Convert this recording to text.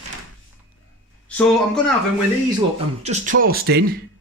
So I'm going to have them with these, look, I'm just toasting.